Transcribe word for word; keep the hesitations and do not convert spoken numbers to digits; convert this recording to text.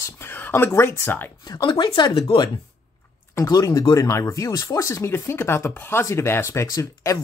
On the great side, on the great side of the good, including the good in my reviews, forces me to think about the positive aspects of every